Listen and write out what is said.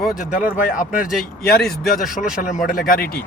যে দেলোয়ার ভাই, আপনার যে ইয়ারিস 2016 সালের মডেলের গাড়িটি।